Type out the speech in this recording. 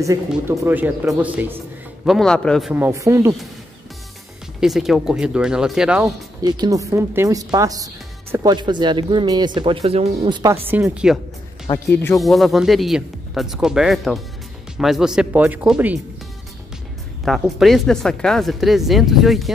Executa o projeto para vocês. Vamos lá para eu filmar o fundo. Esse aqui é o corredor na lateral e aqui no fundo tem um espaço. Você pode fazer área gourmet, você pode fazer um espacinho aqui, ó. Aqui ele jogou a lavanderia, tá descoberta, ó. Mas você pode cobrir, tá? O preço dessa casa é 380